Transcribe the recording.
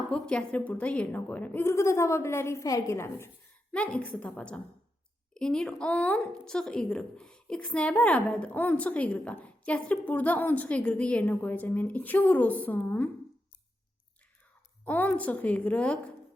Tapıb gətirib burada yerinə qoyuram. Y-i də tapa bilərik, fərq eləmir. Mən x-i tapacağam. Enir 10 çıx y. X nəyə bərabərdir? 10 çıx y-a. Gətirib burada 10 çıx y-i yerinə qoyacağam. Yəni 2 vurulsun 10 çıx y.